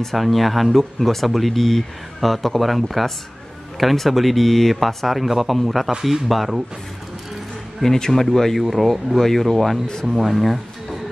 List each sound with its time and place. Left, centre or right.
0.0 s speech: centre
7.8 s speech: centre